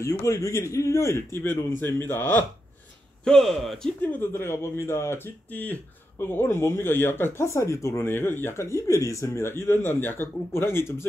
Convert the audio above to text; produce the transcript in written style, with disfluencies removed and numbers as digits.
6월 6일 일요일 띠별 운세입니다. 저 쥐띠부터 들어가 봅니다. 쥐띠 오늘 뭡니까? 약간 파살이 들어오네요. 약간 이별이 있습니다. 이런 날은 약간 꿀꿀한 게 좀.